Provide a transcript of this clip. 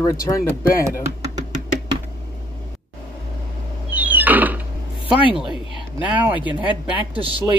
Return to bed. Finally, now I can head back to sleep.